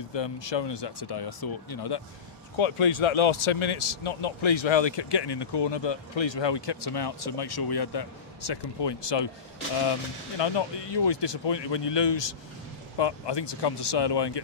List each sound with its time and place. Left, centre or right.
0.1 s speech: left
2.5 s speech: left